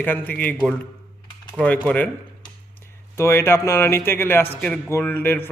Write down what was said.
এখান থেকেই গোল্ড ক্রয় করেন। তো এটা আপনারা নিতে গেলে আজকের গোল্ডের।